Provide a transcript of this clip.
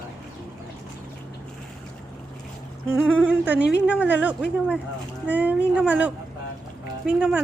ตัวนี้วิ่งเข้ามาเลยลูกวิ่งเข้ามา วิ่งเข้ามาลูก วิ่งเข้ามา